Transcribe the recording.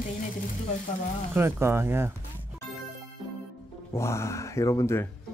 얘네들이 들어갈까봐. 그러니까, 예. 와, 여러분들.